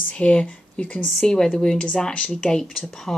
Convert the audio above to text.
Here you can see where the wound is actually gaped apart.